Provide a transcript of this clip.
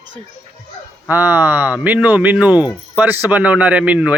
हा, मिन्नू, मिन्नू, पर्स बनवणाऱ्या मिन्नू.